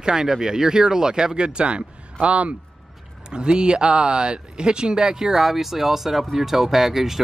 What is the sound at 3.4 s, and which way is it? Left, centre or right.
Speech, right.